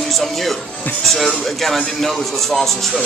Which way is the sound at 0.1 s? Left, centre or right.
Centre.